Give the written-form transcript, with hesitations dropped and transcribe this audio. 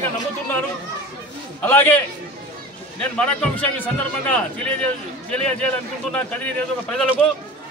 నమ్ముతున్నారు. అలాగే నేను మరొక విషయం ఈ సందర్భంగా తెలియజేయాలనుకుంటున్నా కదిరి నియోజకవర్గ ప్రజలకు.